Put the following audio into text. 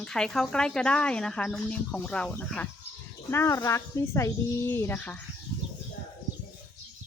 ใครเข้าใกล้ก็ได้นะคะ นุ่มนิ่มของเรานะคะ น่ารักนิสัยดีนะคะ